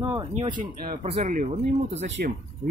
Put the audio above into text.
Но не очень прозорливого. Ну ему-то зачем?